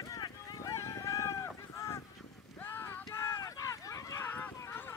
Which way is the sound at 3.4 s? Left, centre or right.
Left.